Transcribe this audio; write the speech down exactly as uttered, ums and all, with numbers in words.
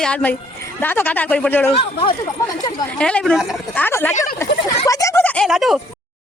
Add my దాంతో కాట ఇప్పుడు చూడు. ఏ ఇప్పుడు ఆగు, లడ్డు. కొంచెం కొంచెం. ఏ లడ్డు.